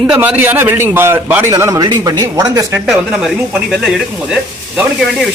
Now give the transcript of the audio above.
இந்த மாதிரியான வெல்டிங் பாடியில நம்ம வெல்டிங் பண்ணி உடஞ்ச ஸ்டெட்டை வந்து நம்ம ரிமூவ் பண்ணி வெளில எடுக்கும் போது கவனிக்க வேண்டிய